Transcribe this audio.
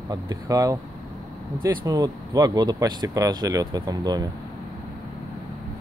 Отдыхал. Здесь мы вот 2 года почти прожили вот в этом доме.